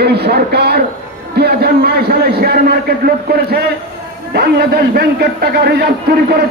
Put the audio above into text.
এই সরকার 2009 সালে share market লুট করেছে, বাংলাদেশ ব্যাংকের টাকা রিজার্ভ চুরি করেছে।